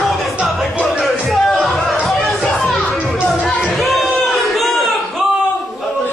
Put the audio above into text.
Буду знати, як боронити. Го-го-го!